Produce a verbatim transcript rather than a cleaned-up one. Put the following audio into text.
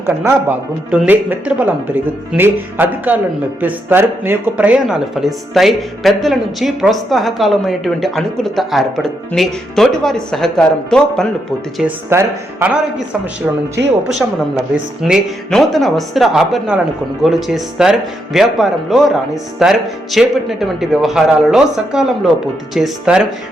కన్నా బాగుంటుంది. మిత్రబలం పెరుగుతుంది. అధికారులను మెప్పిస్తారు. మీ యొక్క ప్రయాణాలు ఫలిస్తాయి. పెద్దల నుంచి ప్రోత్సాహకాలమైనటువంటి అనుకూలత ఏర్పడుతుంది. తోటివారి సహకారంతో పనులు పూర్తి చేస్తారు. అనారోగ్య సమస్యల నుంచి ఉపశమనం లభిస్తుంది. నూతన వస్త్ర ఆభరణాలను కొనుగోలు చేస్తారు. వ్యాపారంలో రాణిస్తారు. చేపట్టినటువంటి వ్యవహారాలలో సకాలంలో పూర్తి చేస్తారు.